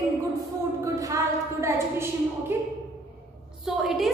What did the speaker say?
Good food, good health, good education. Okay, so it is.